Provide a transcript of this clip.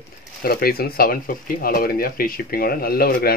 இதோட ப்ரைஸ் வந்து 750, all over India free ஷிப்பிங்கோட நல்ல ஒரு கிராண்ட்.